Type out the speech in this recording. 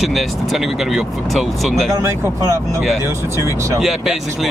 This, it's only going to be up till Sunday. We're going to make up for having no videos for 2 weeks, so. Yeah, basically.